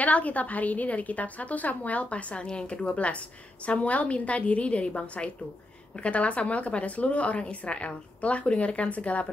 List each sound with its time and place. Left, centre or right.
0.0 s a woman's voice: left